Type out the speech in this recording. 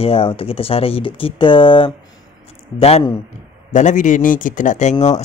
Ya, untuk kita sara hidup kita. Dan dalam video ini kita nak tengok.